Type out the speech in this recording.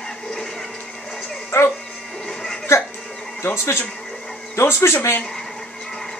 Oh! Crap! Don't squish him! Don't squish him, man!